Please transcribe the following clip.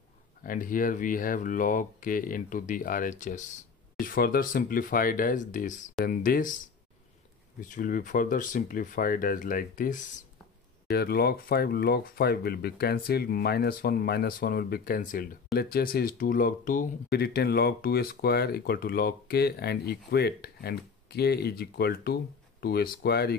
And here we have log k into the RHS. Is further simplified as this, then this, which will be further simplified as like this. Here log 5 log 5 will be cancelled, minus 1 minus 1 will be cancelled. LHS is 2 log 2. We retain log 2 square equal to log k and equate, and k is equal to 2 square.